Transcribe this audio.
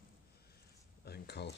And Cole.